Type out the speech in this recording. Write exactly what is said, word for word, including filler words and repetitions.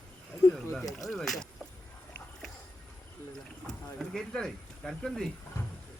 അത് ചെറുതാണ്. അത് ഒഴിവാക്കി. അത് കേട്ടിട്ടേ കരക്കണ്ടേ.